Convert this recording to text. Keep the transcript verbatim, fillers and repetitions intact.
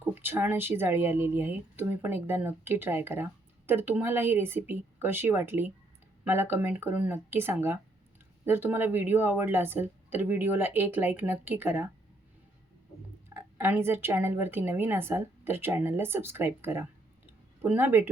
खूप छान अशी जाळी आलेली आहे. तुम्ही पण एकदा नक्की ट्राय करा. तर तुम्हाला ही रेसिपी कशी वाटली मला कमेंट करून नक्की सांगा. जर तुम्हाला व्हिडिओ आवडला असेल तर व्हिडिओला एक लाईक नक्की करा आणि जर चॅनलवरती नवीन असाल तर चॅनलला सबस्क्राईब करा. पुन्हा भेटू.